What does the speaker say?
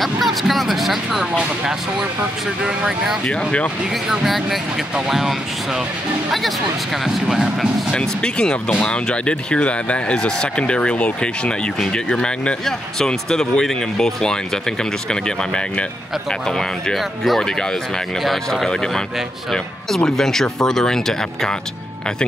Epcot's kind of the center of all the Passholder perks they're doing right now. Yeah. You get your magnet, you get the lounge, so I guess we'll just kind of see what happens. And speaking of the lounge, I did hear that that is a secondary location that you can get your magnet. Yeah. So instead of waiting in both lines, I think I'm just gonna get my magnet at the lounge. Yeah. You already got his magnet, but I still gotta get mine. Day, so. Yeah. As we venture further into Epcot, I think